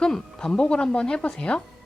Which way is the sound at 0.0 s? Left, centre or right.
Centre.